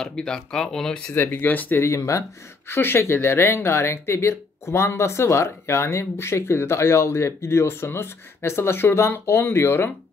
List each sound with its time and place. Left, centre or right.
0.0 s speech: centre
1.1 s speech: left
1.8 s speech: left
2.7 s speech: left